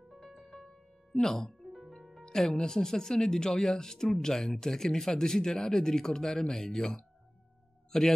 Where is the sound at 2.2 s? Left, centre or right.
Centre.